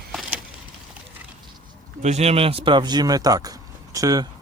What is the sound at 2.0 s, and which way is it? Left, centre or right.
Speech, right.